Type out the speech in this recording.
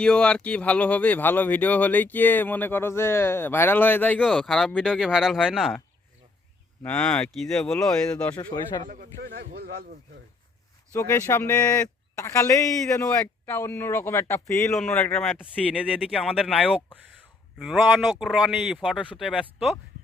Video আর কি ভালো হবে? ভালো ভিডিও হলেই কি মনে করো যে ভাইরাল হয়ে যায় গো? খারাপ ভিডিও কি ভাইরাল হয় না? না, কি যে বলো। এই যে দর্শক, সরিষার চোখের সামনে তাকালেই যেন একটা অন্যরকম একটা ফিল, অন্যরকম একটা সিন। এই যে এদিকে আমাদের নায়ক রনক রনি ফটোশুটে ব্যস্ত।